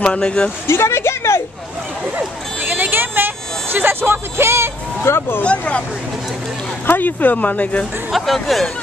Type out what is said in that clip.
My nigga. You gonna get me? You gonna get me? She said she wants a kid. Grubble. How you feel, my nigga? I feel good.